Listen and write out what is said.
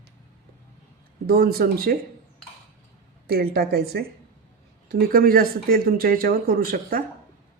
2 चमचे तेल टाकायचे. तुम्ही कमी जास्त तेल तुमच्या ह्याच्यावर करू शकता.